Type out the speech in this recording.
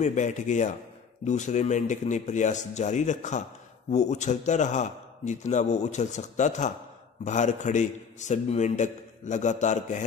में बैठ गया। दूसरे मेंढक ने प्रयास जारी रखा। वो उछलता रहा जितना वो उछल सकता था। बाहर खड़े सभी मेंढक लगातार कह।